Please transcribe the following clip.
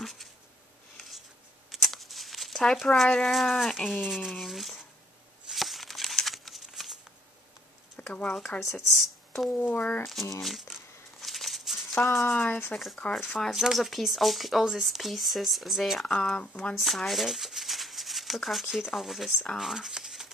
Typewriter and like a wild card set store and 5, like a card 5. Those are all these pieces, they are one-sided. Look how cute all these are.